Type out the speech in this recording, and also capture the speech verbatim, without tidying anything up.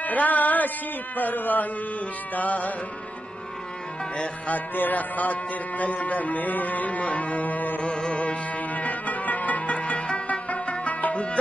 راشي پروا نشته، خاطر خاطر تل د میلمنو شي.